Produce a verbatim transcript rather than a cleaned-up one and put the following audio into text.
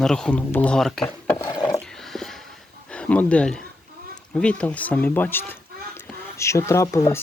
На рахунок болгарки. Модель Vital, самі бачите, що трапилось.